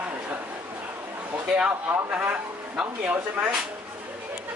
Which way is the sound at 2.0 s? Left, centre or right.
Right.